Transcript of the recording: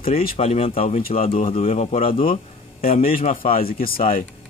3 para alimentar o ventilador do evaporador. É a mesma fase que sai.